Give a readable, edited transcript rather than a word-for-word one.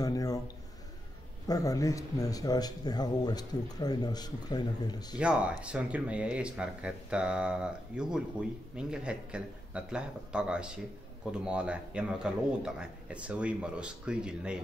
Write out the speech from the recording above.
On ju väga lihtne see asi teha uuesti Ukrainas, ukraina keeles. Jaa, see on küll meie eesmärk, et juhul kui mingil hetkel nad lähevad tagasi kodumaale ja me väga loodame, et see võimalus kõigil neil.